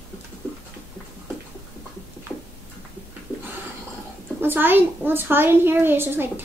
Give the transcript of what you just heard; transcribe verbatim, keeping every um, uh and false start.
Let's hide. Let's hide in here. We just like.